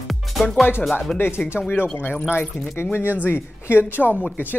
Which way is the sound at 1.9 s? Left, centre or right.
Left.